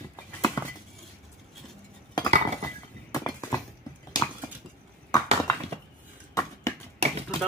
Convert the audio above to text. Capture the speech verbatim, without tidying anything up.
একটু।